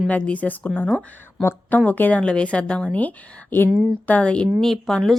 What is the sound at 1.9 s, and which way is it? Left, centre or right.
Speech, left.